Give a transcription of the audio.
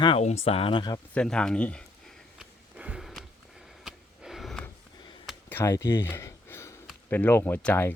5 องศานะครับ เส้นทางนี้ ใครที่เป็นโรคหัวใจ